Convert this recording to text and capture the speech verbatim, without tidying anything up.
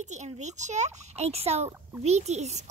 En Witje. En ik zou Witty is.